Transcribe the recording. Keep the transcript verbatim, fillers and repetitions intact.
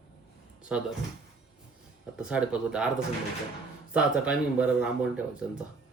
साधारण. आता साडेपाच होते, अर्धा तास द्यायचा. सहाचा टायमिंग बरोबर आंबवून ठेवायचा त्यांचा.